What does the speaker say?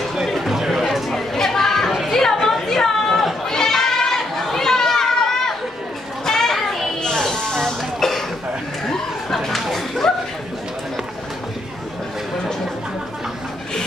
知道冇？知道。知道。